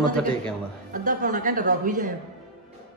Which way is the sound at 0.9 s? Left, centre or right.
Right.